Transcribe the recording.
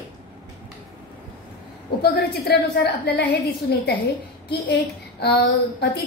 उपग्रह चित्रानुसार आपल्याला हे दिसून येत आहे की एक अति